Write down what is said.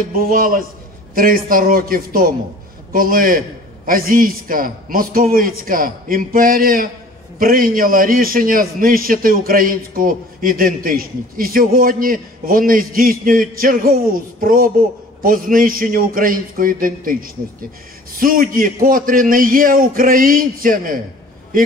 Відбувалось 300 років тому, коли Азійська Московицька імперія прийняла рішення знищити українську ідентичність. І сьогодні вони здійснюють чергову спробу по знищенню української ідентичності. Судді, котрі не є українцями, і